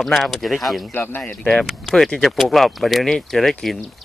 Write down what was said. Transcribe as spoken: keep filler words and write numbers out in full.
หน้ามันจะได้กิน ครับรอบหน้าจะได้ แต่พืชที่จะปลูกรอบประเดี๋ยวนี้จะได้กิน